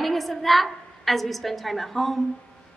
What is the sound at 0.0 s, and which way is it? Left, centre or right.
A woman's voice, centre.